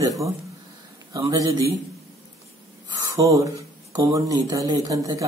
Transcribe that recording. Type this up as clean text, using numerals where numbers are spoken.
দেখো, আমরা যদি 4 কমন নিই, তাহলে এখান থেকে।